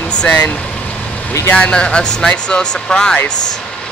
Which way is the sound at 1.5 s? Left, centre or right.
Left.